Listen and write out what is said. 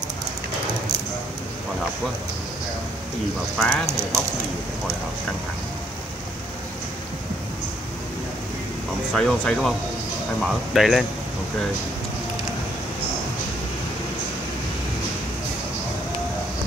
Hồi hộp quá. Cái gì mà phá hay bóc cái gì cũng hồi hộp căng thẳng. Còn xoay không? Xoay đúng không? Hay mở? Đẩy lên. Ok.